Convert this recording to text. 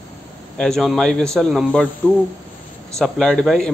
As on my vessel number 2 supplied by